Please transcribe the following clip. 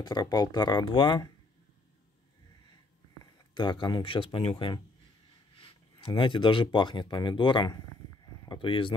Полтора-два. Так, а ну сейчас понюхаем. Знаете, даже пахнет помидором. А то есть,